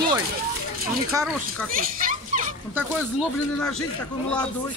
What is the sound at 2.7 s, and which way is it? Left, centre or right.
Speech, centre.